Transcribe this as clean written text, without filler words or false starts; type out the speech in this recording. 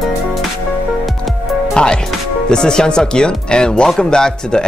Hi, this is Hyunsuk Yoon, and welcome back to the